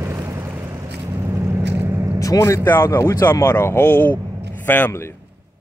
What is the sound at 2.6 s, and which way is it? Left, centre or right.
Speech, left.